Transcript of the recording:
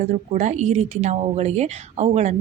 ಕೂಡ ಈ ರೀತಿ ನಾವು ಅವುಗಳನ್ನು.